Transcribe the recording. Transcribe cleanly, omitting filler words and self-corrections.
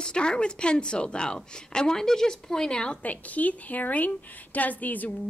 Start with pencil though. I wanted to just point out that Keith Haring does these